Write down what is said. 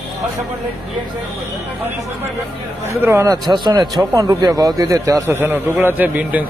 મિત્રો, આના 656 રૂપિયા ભાવ થયો છે. 406 નો ટુકડા છે, બિન.